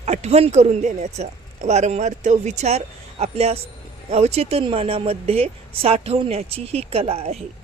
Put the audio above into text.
आठवण करून देण्याचा, वारंवार तो विचार आपल्या अवचेतन मनामध्ये साठवण्याची ही कला आहे.